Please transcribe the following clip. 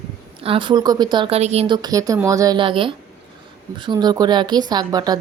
আর ফুলকপির তরকারি কিন্তু খেতে মজাই লাগে, সুন্দর করে আর কি শাক বাটা।